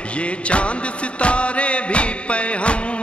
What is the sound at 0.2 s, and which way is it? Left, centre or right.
Music, left.